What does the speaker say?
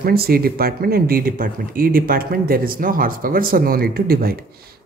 C department and D department. E department there is no horsepower, so no need to divide.